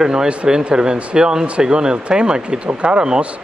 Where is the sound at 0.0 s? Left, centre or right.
Centre.